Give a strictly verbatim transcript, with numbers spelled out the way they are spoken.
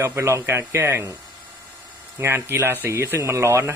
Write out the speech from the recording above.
เอาไปลองกลางแจ้ง งานกีฬาสีซึ่งมันร้อนนะ